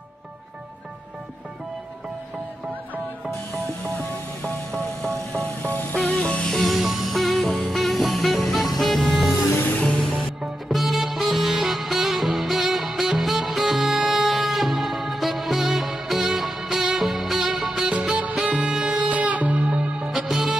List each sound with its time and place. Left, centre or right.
4.4 s music: centre
19.0 s music: centre